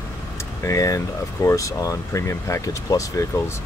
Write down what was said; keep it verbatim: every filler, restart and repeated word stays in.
And of course on Premium Package Plus vehicles,